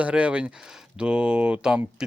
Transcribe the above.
Гривень до там.